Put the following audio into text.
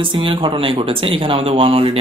Similar ঘটনাই ঘটেছে, এখানে আমাদের 1 অলরেডি।